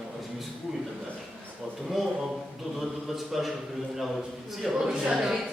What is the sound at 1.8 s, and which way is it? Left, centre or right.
A man's voice, centre.